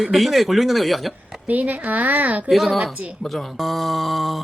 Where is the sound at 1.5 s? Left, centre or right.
Right.